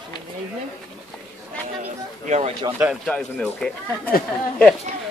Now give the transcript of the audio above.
You all right, John? Don't over milk it.